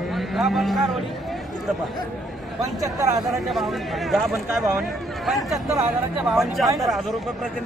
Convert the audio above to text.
गाभण कारवडी. इकडं पहा. 75,000च्या भावाने. गाभण काय भावाने? 75,000च्या भावाने. 75,000 रुपये प्रति.